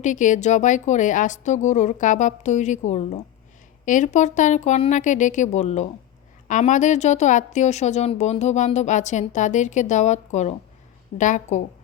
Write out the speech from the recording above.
গরুটিকে জবাই করে আস্ত গরুর কাবাব তৈরি করল। এরপর তার কন্যাকে ডেকে বলল, আমাদের যত আত্মীয় স্বজন বন্ধুবান্ধব আছেন তাদেরকে দাওয়াত করো, ডাকো।